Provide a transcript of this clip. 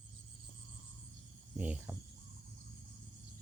นี่ครับ